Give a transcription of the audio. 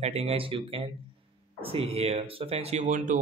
Setting, guys, you can see here. So friends, you want to